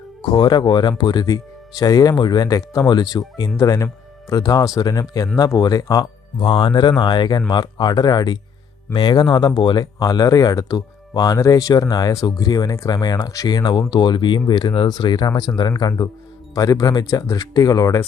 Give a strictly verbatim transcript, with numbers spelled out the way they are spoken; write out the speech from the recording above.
ഘോരഘോരം പൊരുതി. ശരീരം മുഴുവൻ രക്തമൊലിച്ചു. ഇന്ദ്രനും വൃത്രാസുരനും എന്ന പോലെ ആ വാനരനായകന്മാർ അടരാടി മേഘനാദം പോലെ അലറിയടുത്തു. വാനരേശ്വരനായ സുഗ്രീവന് ക്രമേണ ക്ഷീണവും തോൽവിയും വരുന്നത് ശ്രീരാമചന്ദ്രൻ കണ്ടു. പരിഭ്രമിച്ച ദൃഷ്ടികളോടെ.